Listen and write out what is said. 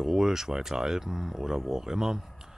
Tirol, Schweizer Alpen oder wo auch immer.